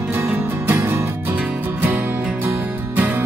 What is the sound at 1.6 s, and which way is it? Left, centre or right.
Music, right.